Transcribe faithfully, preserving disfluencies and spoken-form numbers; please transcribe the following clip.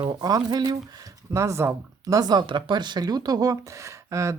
Ангелів на, зав... на завтра, перше лютого. Е,